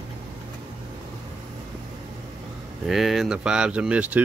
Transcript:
And the fives have missed two.